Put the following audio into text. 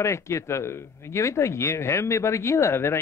Ekkert að, ég veit það ekki, ég hef mig bara ekki í það að vera.